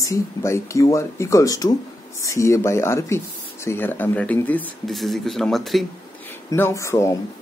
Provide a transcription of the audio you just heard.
By QR equals to CA by RP. So here I am writing this. This is equation number 3. Now from